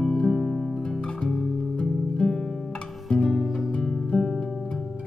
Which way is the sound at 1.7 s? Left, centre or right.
Centre.